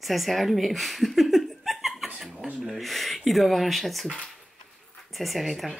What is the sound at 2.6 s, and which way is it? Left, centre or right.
Speech, centre.